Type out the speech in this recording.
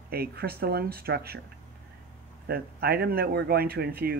A crystalline structure. The item that we're going to infuse